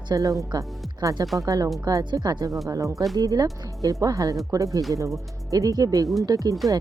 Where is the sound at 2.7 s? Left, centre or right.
Right.